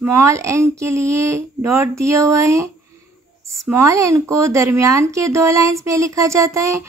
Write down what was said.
Small N के लिए dot दिया हुआ है। स्मॉल एन को दरमियान के दो लाइंस में लिखा जाता है।